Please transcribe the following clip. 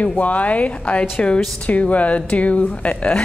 Why I chose to do